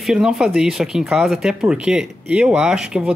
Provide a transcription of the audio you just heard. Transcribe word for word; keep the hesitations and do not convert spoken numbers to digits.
Prefiro não fazer isso aqui em casa, até porque eu acho que eu vou